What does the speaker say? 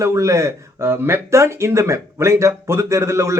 உள்ள மேப் தான் இந்த மேப். விளங்கிட்டா? பொது தேர்தலில் உள்ள.